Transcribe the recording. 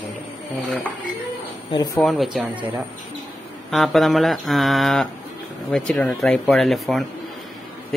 നമുക്ക് ഒരു ഫോൺ വെച്ച് കാണിച്ചു തരാം. അപ്പോൾ നമ്മൾ വെച്ചിട്ടുണ്ട് ട്രൈപോഡിലെ ഫോൺ.